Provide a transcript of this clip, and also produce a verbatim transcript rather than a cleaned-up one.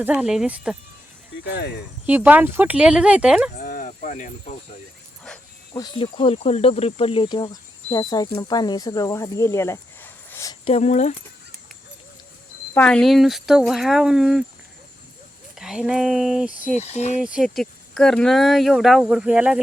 झालंय नुसतं. ठीक आहे. ही बांध फुटलेलं जायत आहे ना. हा, पाणी आणि पावसाळ्या. कसली खोल खोल डबरी पडली होती बघा. ह्या साईडनं पाणी सगळं वाहत गेलेलं आहे, त्यामुळं पाणी नुसतं वाहून काय नाही. शेती शेती करणं एवढं अवघड व्हायला लागलं.